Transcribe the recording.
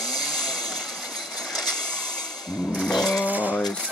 Nice.